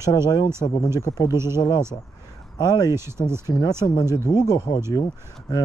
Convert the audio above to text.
Przerażające, bo będzie kopał dużo żelaza. Ale jeśli z tą dyskryminacją będzie długo chodził,